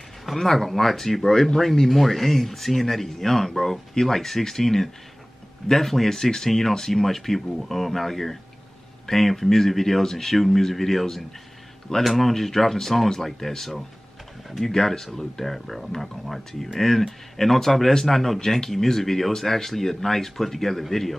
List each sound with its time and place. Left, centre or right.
0.2 s speech: centre
14.7 s speech: centre